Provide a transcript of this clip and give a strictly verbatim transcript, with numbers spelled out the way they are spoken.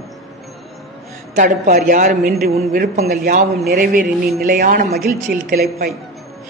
தடுப்பார் யாரும் இன்றி உன் விருப்பங்கள் யாவும் நிறைவேறி நீ நிலையான மகிழ்ச்சியில் திளைப்பாய்.